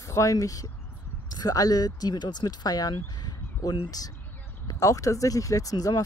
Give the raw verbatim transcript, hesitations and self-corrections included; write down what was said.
Freue mich für alle, die mit uns mitfeiern und auch tatsächlich vielleicht zum Sommer.